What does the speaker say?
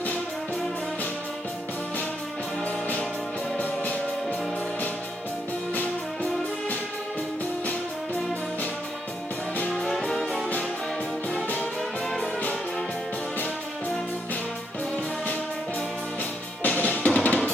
(no speech)